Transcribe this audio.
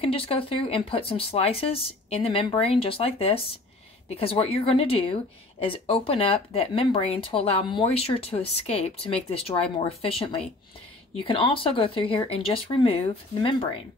You can just go through and put some slices in the membrane just like this, because what you're going to do is open up that membrane to allow moisture to escape to make this dry more efficiently. You can also go through here and just remove the membrane.